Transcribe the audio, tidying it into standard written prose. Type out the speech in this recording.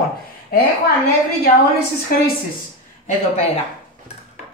Έχω αλεύρι για όλες τις χρήσεις εδώ πέρα.